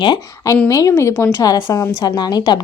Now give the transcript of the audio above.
And மேலும் இது போன்ற அரசாங்கம் சார்ந்த அனைத்து.